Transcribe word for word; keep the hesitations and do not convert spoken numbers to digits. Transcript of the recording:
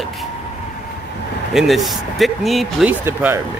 In the Stickney Police Department.